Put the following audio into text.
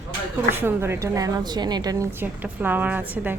খুবই সুন্দর এটা ন্যানো চেন, এটা নিচে একটা ফ্লাওয়ার আছে।